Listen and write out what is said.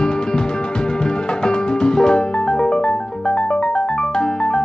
(no speech)